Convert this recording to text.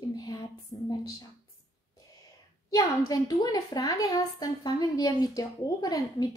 Im Herzen, mein Schatz. Ja, und wenn du eine Frage hast, dann fangen wir mit der oberen, mit